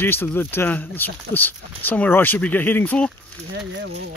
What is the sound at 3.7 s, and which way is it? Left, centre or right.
Speech, right.